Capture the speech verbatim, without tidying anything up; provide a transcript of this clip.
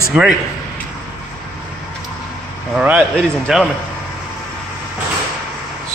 It's great. All right, ladies and gentlemen.